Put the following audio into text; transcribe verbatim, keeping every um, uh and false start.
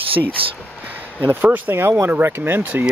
Seats. And the first thing I want to recommend to you